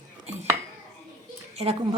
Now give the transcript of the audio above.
এরকম।